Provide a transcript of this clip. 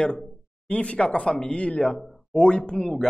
Em ficar com a família, ou ir para um lugar.